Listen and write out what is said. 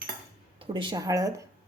थोडीशी हळद.